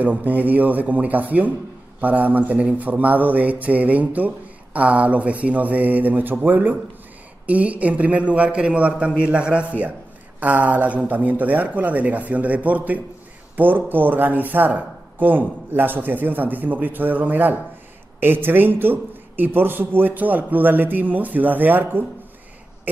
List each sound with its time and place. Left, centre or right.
0.0 s a man's voice: right